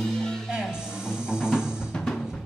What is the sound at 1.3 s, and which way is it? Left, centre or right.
Music, centre.